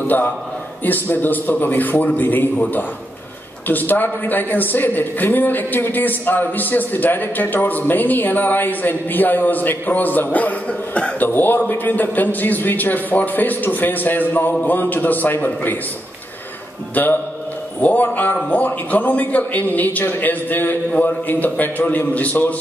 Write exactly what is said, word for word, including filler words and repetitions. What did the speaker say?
होता, इसमें दोस्तों कभी फूल भी नहीं होता। To start with, I can say that criminal activities are viciously directed towards many N R Is and P I Os across the world. The war between the countries which were fought face to face has now gone to the cyber place. The war are more economical in nature as they were in the petroleum resource.